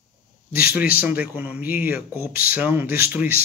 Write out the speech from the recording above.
Destruição da economia, corrupção, destruição.